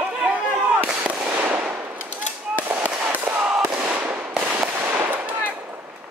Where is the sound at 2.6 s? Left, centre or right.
Right.